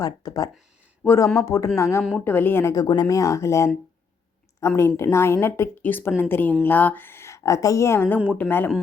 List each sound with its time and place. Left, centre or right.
0.0 s speech: left
1.0 s a woman's voice: left
2.1 s a woman's voice: left
2.7 s speech: left
3.2 s a woman's voice: left
8.4 s a woman's voice: left